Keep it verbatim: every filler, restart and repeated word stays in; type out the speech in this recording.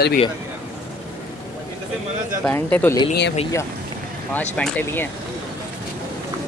भी है। पैंटें तो ले ली हैं भैया, पांच पैंटें ली हैं।